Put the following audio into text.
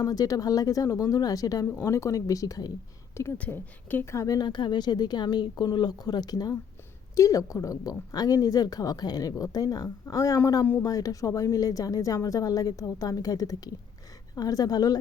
আমার যেটা ভাল লাগে জানো বন্ধুরা, সেটা আমি অনেক অনেক বেশি খাই, ঠিক আছে? কে খাবে না খাবে সেদিকে আমি কোনো লক্ষ্য রাখি না। কী লক্ষ্য রাখবো, আগে নিজের খাওয়া খাইয়ে নেবো, তাই না? আমার আম্মু বা এটা সবাই মিলে জানে যে আমার যা ভালো লাগে তাও তো আমি খাইতে থাকি, আর যা ভালো লাগে।